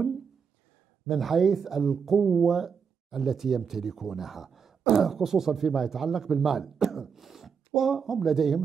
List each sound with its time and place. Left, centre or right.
1.0 s speech: centre